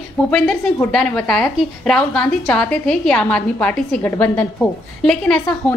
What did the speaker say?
भूपेंद्र सिंह हुड्डा ने बताया कि राहुल गांधी चाहते थे कि आम आदमी पार्टी से गठबंधन हो, लेकिन ऐसा हो।